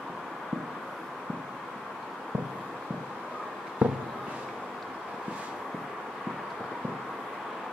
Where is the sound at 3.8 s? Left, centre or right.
Right.